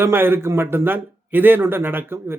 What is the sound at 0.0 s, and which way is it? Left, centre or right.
Speech, right.